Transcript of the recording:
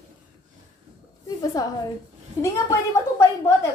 May basahan. Hindi nga pwede matumba yung bote.